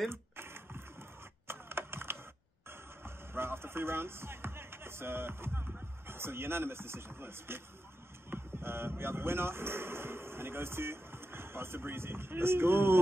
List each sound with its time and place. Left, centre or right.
0.1 s a sound: right
1.5 s typing: right
3.0 s a man's voice: right